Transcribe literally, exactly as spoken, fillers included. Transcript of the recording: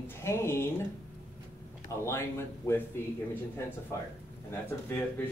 Maintain alignment with the image intensifier. And that's a visual.